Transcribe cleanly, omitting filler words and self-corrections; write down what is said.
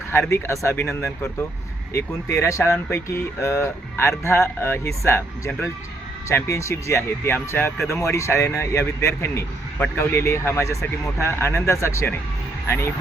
हार्दिक असं अभिनंदन करतो. एकूण 13 शाळांपैकी अर्धा हिस्सा जनरल चॅम्पियनशिप जी आहे ती आमच्या कदमवाडी शाळेनं या विद्यार्थ्यांनी पटकावलेली, हा माझ्यासाठी मोठा आनंदाचा क्षण आहे. आणि